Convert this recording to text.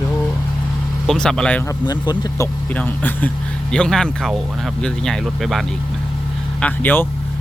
เดี๋ยว ผมสับอะไรนะครับ เหมือนฝนจะตกพี่น้อง เดี๋ยวงานเข่านะครับเดี๋ยวจะย้ายรถไปบ้านอีกนะ อ่ะเดี๋ยว